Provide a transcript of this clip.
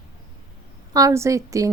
Arzu ettiğiniz.